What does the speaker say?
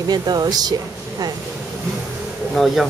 里面都有写，哎。那一样。